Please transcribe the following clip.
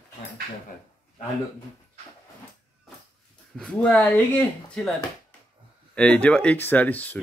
Nej, det er faktisk. Nej, du er ikke tilladt. Det var ikke særlig sødt.